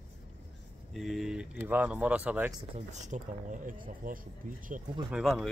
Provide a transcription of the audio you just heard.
I Ivano mora sada ekstra, sad štopamo ekstra flašu pića. Kupili smo Ivanu.